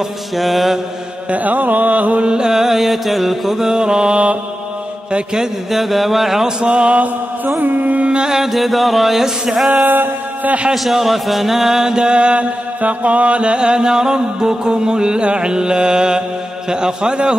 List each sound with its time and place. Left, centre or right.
0.4 s music: centre
1.3 s carnatic music: right
2.2 s chant: centre
3.7 s music: right
5.1 s music: centre
5.7 s music: centre
6.4 s music: right
7.4 s carnatic music: right
8.3 s music: centre
9.8 s mantra: right
10.7 s chant: centre; by 12.4 s right
12.8 s music: right